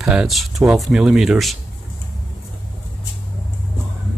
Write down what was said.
Pads, 12 millimeters.